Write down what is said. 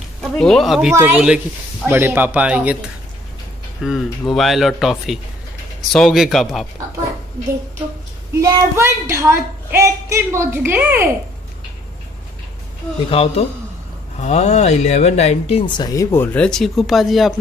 वो अभी तो बोले कि बड़े पापा आएंगे तो मोबाइल और टॉफी। सोगे कब आप? पापा देख तो 11:18 बज गए। दिखाओ तो। हाँ 11:19 सही बोल रहे चीकू पाजी आप।